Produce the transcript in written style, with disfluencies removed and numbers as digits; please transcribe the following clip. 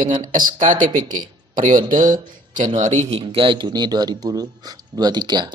Dengan SKTPG periode Januari hingga Juni 2023.